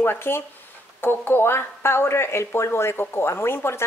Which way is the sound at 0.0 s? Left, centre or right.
Left.